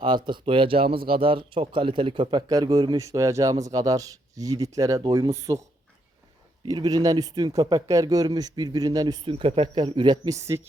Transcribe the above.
Artık doyacağımız kadar çok kaliteli köpekler görmüş, doyacağımız kadar yiğiditlere doymuşsuk. Birbirinden üstün köpekler görmüş, birbirinden üstün köpekler üretmişsik.